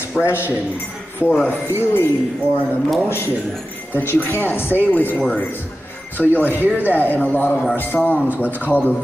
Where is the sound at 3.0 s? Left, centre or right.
Left.